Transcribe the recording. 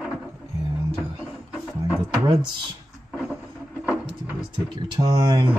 And find the threads. Just take your time.